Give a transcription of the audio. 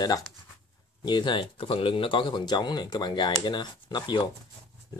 Đặt như thế này, cái phần lưng nó có cái phần trống này, các bạn gài cái nó nắp vô.